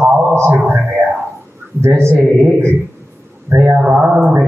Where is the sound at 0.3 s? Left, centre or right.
Right.